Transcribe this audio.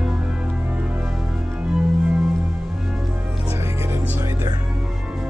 That's how you get inside there.